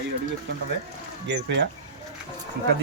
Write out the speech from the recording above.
5 అడుగులు ఎత్తుంటుంది గేదె. ఇంకా.